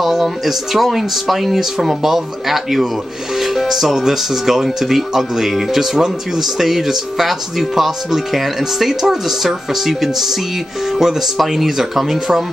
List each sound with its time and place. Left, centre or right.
0.0 s speech: centre